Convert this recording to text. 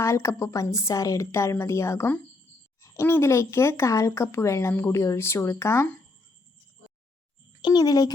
1/4 cup പഞ്ചസാര എടുത്താൽ മതിയാകും. ഇനി ഇതിലേക്ക് 1/4 കപ്പ് വെള്ളം കൂടി ഒഴിച്ചു കൊടുക്കാം. ഇനി ഇതിലേക്ക്